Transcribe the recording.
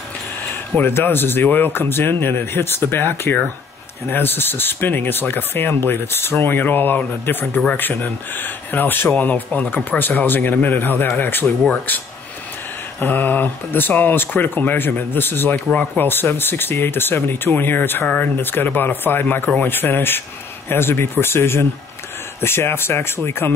What it does is the oil comes in and it hits the back here, and as this is spinning, it's like a fan blade. It's throwing it all out in a different direction, and I'll show on the compressor housing in a minute how that actually works. But this all is critical measurement. This is like Rockwell 768 to 72 in here. It's hard, and it's got about a 5 micro inch finish. It has to be precision. The shafts actually come